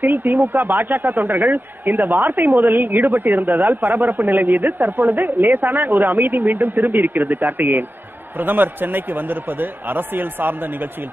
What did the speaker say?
திமுக பாஜக தொண்டர்கள் இந்த வார்த்தை மோதலில் ஈடுபட்டு இருந்ததால் பரபரப்பு நிலவியது. தற்பொழுது லேசான ஒரு அமைதி மீண்டும் திரும்பி இருக்கிறது. கார்த்திகேயன், பிரதமர் சென்னைக்கு வந்திருப்பது அரசியல் சார்ந்த நிகழ்ச்சியில்.